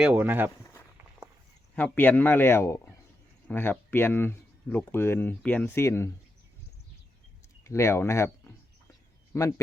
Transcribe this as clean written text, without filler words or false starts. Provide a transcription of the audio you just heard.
ลนะครับ เราเปลี่ยนมาแล้ว นะครับ เปลี่ยนลูกปืน เปลี่ยนซีล แล้วนะครับ มัน